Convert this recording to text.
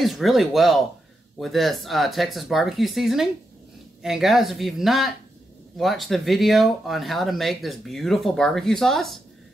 Plays really well with this Texas barbecue seasoning. And guys, if you've not watched the video on how to make this beautiful barbecue sauce,